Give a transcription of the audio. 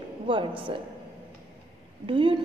words. Do you